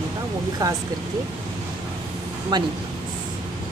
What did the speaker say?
का, वो भी खास करके मनी प्लांट्स।